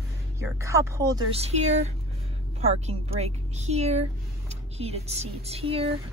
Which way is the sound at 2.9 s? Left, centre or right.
Right.